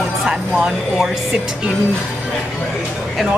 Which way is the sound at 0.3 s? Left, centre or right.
Centre.